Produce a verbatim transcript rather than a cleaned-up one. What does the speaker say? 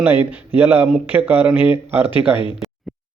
नाहीत. याला मुख्य कारण हे आर्थिक आहे.